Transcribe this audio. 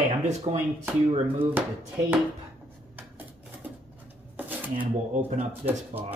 Okay, I'm just going to remove the tape and we'll open up this box.